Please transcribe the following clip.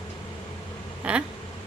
Ha?